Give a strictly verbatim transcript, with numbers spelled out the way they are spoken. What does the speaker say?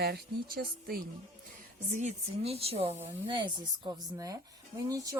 Верхній частині. Звідси нічого не зісковзне, ми нічого.